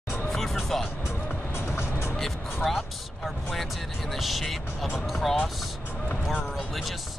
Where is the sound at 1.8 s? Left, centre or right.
Left.